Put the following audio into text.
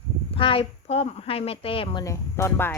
ถ่ายพร้อมให้แม่แต้มมื้อนี้ตอนบ่าย